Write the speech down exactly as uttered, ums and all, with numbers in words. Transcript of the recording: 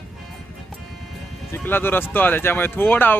चिखलाचो रस्तो हा, त्याच्यामुळे थोडा.